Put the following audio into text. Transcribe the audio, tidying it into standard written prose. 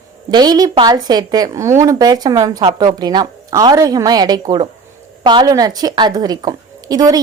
Daily பால் சேர்த்து 3 பேரிச்சம்பழம் சாப்பிட்டோம் அப்படின்னா ஆரோக்கியமாக எடை கூடும், பாலுணர்ச்சி அதிகரிக்கும். இது ஒரு